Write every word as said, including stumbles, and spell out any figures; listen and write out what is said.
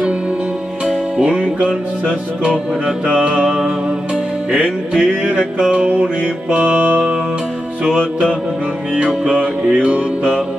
Kun kanssas kohdataan, en tiedä kauniimpaa, sua tahdon joka ilta.